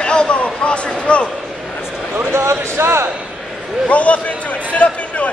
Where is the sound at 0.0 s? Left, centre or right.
Left.